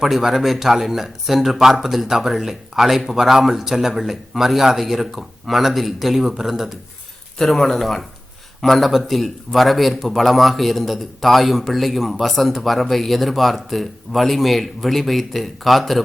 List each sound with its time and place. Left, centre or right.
0.0 s speech: centre
7.3 s speech: centre